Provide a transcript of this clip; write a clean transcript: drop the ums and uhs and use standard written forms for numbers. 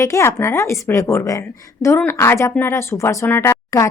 রেখে আপনারা স্প্রে করবেন। ধরুন আজ আপনারা সুপার সোনাটা।